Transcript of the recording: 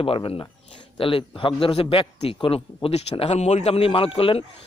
পারবেন না। তাহলে হকদার হচ্ছে ব্যক্তি, কোনো প্রতিষ্ঠান। এখন মসজিদ আপনি মানত করলেন,